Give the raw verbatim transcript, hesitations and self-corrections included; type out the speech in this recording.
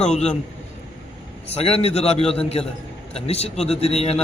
राहून सगळ्यांनी जर अभिवादन केलं तर निश्चित पद्धतीने येणार.